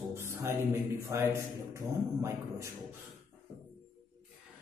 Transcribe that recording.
Highly magnified electron microscopes.